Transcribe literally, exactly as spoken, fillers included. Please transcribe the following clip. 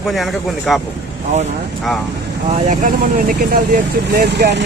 కొంచెం వెనకకు ఉంది కాపు. అవునా? ఆ. ఆ, ఎకరానికి మనం ఎన్ని క్వింటాలు తీయచ్చు బ్లేజ్ కానీ?